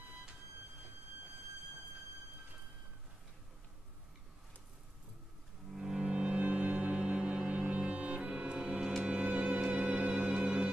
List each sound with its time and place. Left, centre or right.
5.8 s music: centre